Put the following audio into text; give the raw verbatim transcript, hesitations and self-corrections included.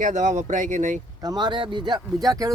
કે આ દવા વપરાય કે નહીં? તમારે બીજા બીજા ખેડૂત.